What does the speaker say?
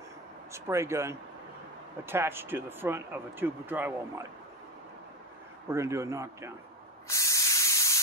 Spray gun attached to the front of a tube of drywall mud. We're going to do a knockdown.